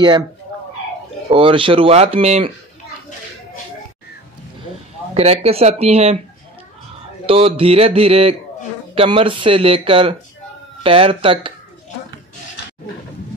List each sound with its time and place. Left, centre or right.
1.3 s speech: right
5.1 s speech: right
7.2 s speech: right